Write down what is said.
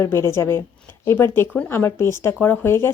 বেড়ে যাবে। এবার দেখুন আমার পেস্টটা করা হয়ে গেছে।